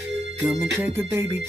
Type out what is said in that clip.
Come and take a baby.